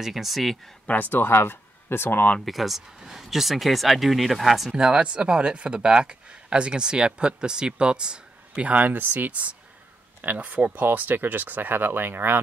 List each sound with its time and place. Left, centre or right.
0.0 s speech: centre
1.1 s speech: left
2.4 s speech: centre
4.7 s speech: centre
8.6 s speech: right